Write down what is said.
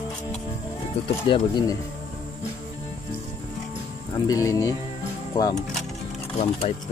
Tutup dia begini. Ambil ini clamp pipe.